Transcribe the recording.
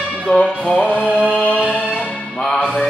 どこまで。